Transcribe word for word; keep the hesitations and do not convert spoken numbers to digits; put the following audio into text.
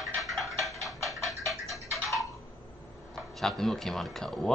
Chocolate milk came out of cup.